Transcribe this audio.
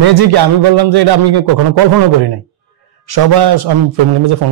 Magic আমি বললাম যে এটা আমি কখনো কল্পনা করি নাই। সবাই আমি ফ্যামিলির মধ্যে ফোন।